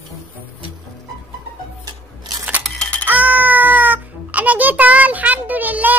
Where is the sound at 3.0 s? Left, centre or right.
Right.